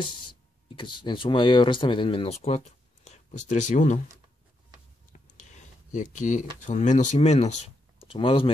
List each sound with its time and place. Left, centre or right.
0.3 s speech: centre
5.1 s a sound: left
5.9 s speech: left